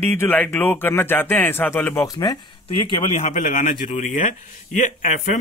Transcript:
जो light glow करना चाहते हैं साथ वाले बॉक्स में, तो ये केबल यहाँ पे लगाना जरूरी है। ये FM।